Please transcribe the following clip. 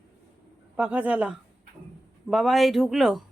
পাখা চালা। বাবা এই ঢুকলো।